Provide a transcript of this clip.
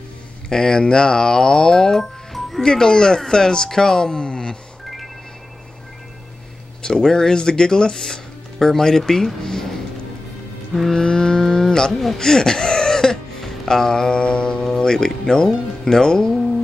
And now, Gigalith has come! So where is the Gigalith? Where might it be? I don't know. Wait, wait, no, no.